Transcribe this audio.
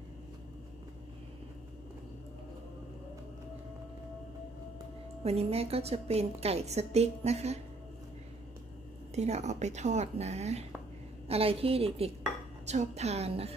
วันนี้แม่ก็จะเป็นไก่สติ๊กนะคะ ที่เราเอาไปทอดนะ อะไรที่เด็กๆชอบทานนะคะ